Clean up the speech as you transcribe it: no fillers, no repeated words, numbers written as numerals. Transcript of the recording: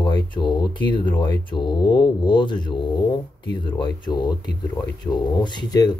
들어가 있죠. Did 들어가 있죠. was죠. Did 들어가 있죠. Did 들어가 있죠. 시제.